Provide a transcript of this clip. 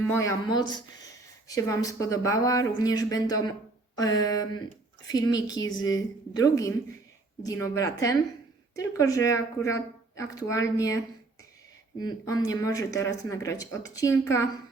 Moja moc się Wam spodobała. Również będą filmiki z drugim Dinobratem, tylko że akurat aktualnie on nie może teraz nagrać odcinka.